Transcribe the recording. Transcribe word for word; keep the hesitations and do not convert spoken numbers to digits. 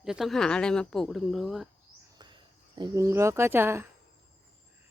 เดี๋ยวต้องหาอะไรมาปลูกริมรั้ว ริมรั้วก็จะ